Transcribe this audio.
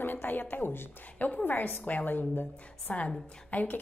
tá aí até hoje. Eu converso com ela ainda, sabe? Aí o que